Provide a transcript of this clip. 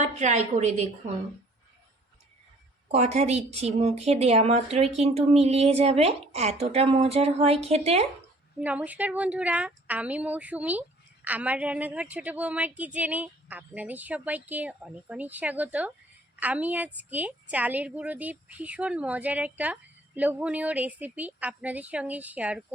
Try করে দেখুন। কথা দিচ্ছি, মুখে দেয়া মাত্রই কিন্তু মিলিয়ে যাবে, এতটা মজার হয় খেতে। নমস্কার বন্ধুরা, আমি মৌসুমি, আমার রান্নাঘর ছোট বৌমার কিচেনে আপনাদের সবাইকে অনেক অনেক স্বাগত। আমি আজকে চালের গুঁড়ো দিয়ে ভীষণ মজার একটা লোভনীয় রেসিপি আপনাদের সঙ্গে শেয়ার।